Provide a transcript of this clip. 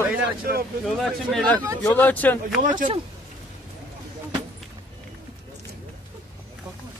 Yolu açın beyler. Yolu açın. Yolu açın.